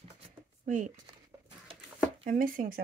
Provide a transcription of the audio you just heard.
Wait, I'm missing something.